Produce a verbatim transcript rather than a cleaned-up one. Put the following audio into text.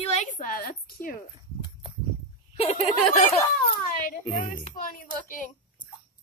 He likes that. That's cute. Oh my god! That was funny looking.